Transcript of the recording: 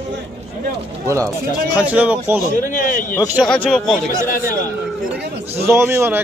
Bo'ladi. Qanchalar bo'lib qoldi? O'kicha qancha bo'lib qoldi? Sizni olmayman.